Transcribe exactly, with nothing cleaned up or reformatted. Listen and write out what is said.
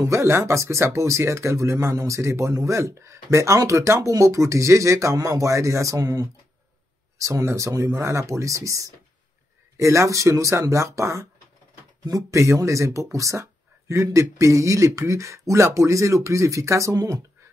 Nouvelle, hein, parce que ça peut aussi être qu'elle voulait m'annoncer des bonnes nouvelles. Mais entre-temps, pour me protéger, j'ai quand même envoyé déjà son, son, son numéro à la police suisse. Et là, chez nous, ça ne blague pas. Hein. Nous payons les impôts pour ça. L'une des pays les plus, où la police est le plus efficace au monde.